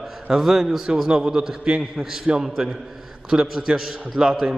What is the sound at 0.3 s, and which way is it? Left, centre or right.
A man's voice, centre.